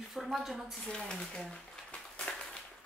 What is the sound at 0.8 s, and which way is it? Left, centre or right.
Speech, centre.